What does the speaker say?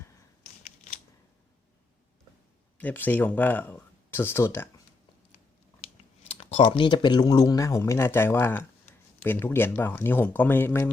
FC ผมก็ สุดๆอ่ะ ขอบนี่จะเป็นลุงๆนะ ผมไม่แน่ใจว่า เป็นทุกเหรียญเปล่า อันนี้ผมก็ไม่